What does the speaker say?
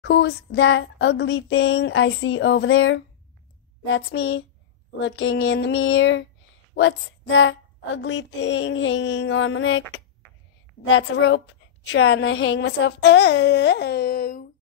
Who's that ugly thing I see over there? That's me, looking in the mirror. What's that ugly thing hanging on my neck? That's a rope trying to hang myself. Oh.